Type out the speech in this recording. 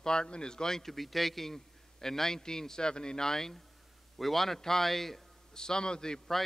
Department is going to be taking in 1979. We want to tie some of the price.